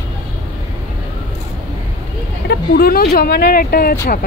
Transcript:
এটা পুরনো জমানার একটা ছাপ।